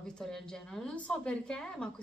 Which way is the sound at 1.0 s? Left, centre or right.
Left.